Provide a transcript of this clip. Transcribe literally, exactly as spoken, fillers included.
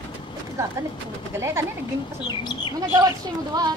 Ay, kagaga, nagsulod ka galit. Ano, naging pasulod mo. Managawat siya mo duwa.